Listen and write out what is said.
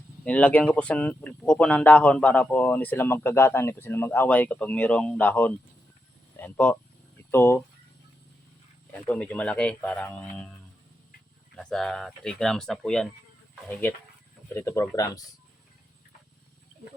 Nilalagyan ko po ng dahon para po hindi sila magkagatan, hindi po sila mag-away kapag mayroong dahon. Ayan po. Ito. Ayan po, medyo malaki. Parang nasa 3 grams na po yan. Mahigit. 3 to 4 grams.